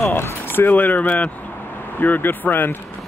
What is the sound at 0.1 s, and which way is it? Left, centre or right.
Speech, left.